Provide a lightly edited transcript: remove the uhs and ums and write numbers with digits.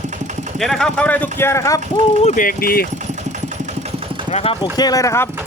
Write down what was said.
เกียร์นะครับเข้าได้ทุกเกียร์นะครับอู้ยเบรกดี นะครับโอเคเลยนะครับ